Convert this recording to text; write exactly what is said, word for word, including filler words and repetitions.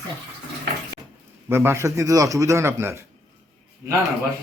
বা বাসা নিতে তো অসুবিধা হয় না আপনার? না না, বাসা।